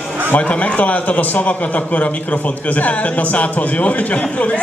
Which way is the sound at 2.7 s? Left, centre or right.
Left.